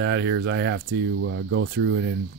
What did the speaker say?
That here is I have to go through it and